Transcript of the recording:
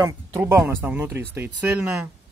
Труба у нас там внутри стоит цельная.